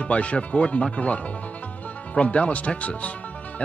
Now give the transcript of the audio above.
By Chef Gordon Naccarato. From Dallas, Texas.